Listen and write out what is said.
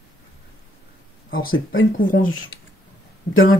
Alors c'est pas une couvrance dingue.